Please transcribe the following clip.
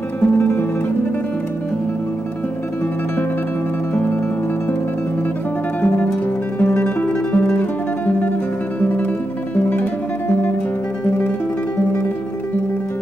(no speech)